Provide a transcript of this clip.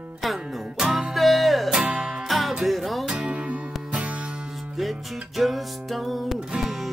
And the wonder of it all is that you just don't.